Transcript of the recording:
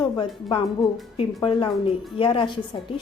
सोबत बांबू, पिंपळ लावणे या राशीसाठी.